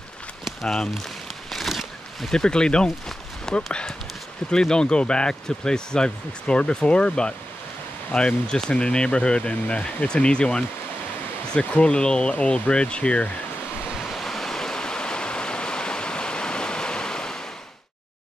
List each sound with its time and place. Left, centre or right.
1.5 s a sound: centre
2.3 s speech: centre
13.9 s waves: centre
14.2 s stream: centre